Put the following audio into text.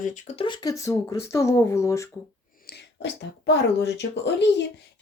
Трошки цукру, столову ложку. Ось так, пару ложечок олії.